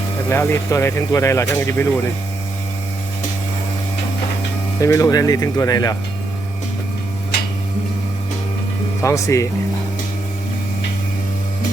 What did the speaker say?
แล้วรีดตัวไหนถึงตัวไหนเหรอช่างก็จะไม่รู้นี่ ไม่รู้ได้รีดถึงตัวไหนแล้ว24